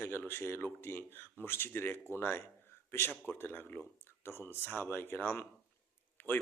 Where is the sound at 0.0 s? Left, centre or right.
Left.